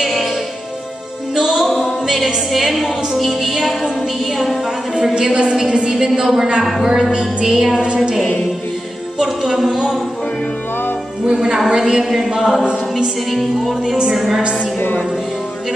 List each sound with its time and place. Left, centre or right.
0.0 s music: centre
1.3 s music: centre
4.9 s a woman's voice: centre
7.1 s a woman's voice: right
7.4 s a woman's voice: centre
9.2 s music: centre
11.2 s a woman's voice: centre
12.4 s music: centre